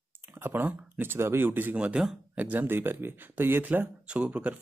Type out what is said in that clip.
ଆପଣ ନିଶ୍ଚିତ ଭାବେ ୟୁଡିସିକୁ ମଧ୍ୟ ଏକ୍ଜାମ୍ ଦେଇପାରିବେ। ତ ଇଏ ଥିଲା ସବୁ ପ୍ରକାର।